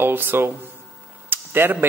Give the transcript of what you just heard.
Also.